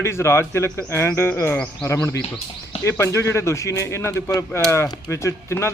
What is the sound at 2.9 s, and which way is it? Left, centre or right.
A man's voice, left.